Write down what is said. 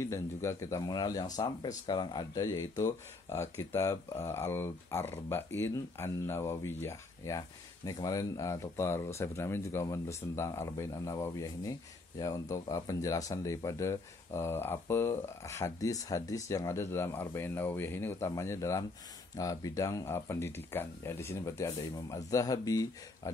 Dan juga kita mengenal yang sampai sekarang ada, yaitu kitab Al-Arba'in An-Nawawiyah ya. Ini kemarin Dr. Saiful Amin juga menulis tentang Arba'in An-Nawawiyah ini ya, untuk penjelasan daripada apa hadis-hadis yang ada dalam Arba'in Nawawiyah ini, utamanya dalam bidang pendidikan ya. Di sini berarti ada Imam Az-Zahabi,